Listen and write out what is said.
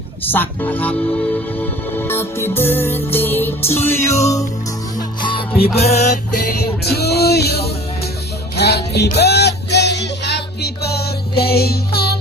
ศักดิ์นะครับ Happy birthday to you. Happy birthday to you. Happy birthday, happy birthday.